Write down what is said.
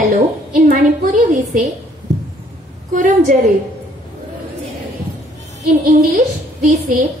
Hello, in Manipuri we say Khurumjari. In English we say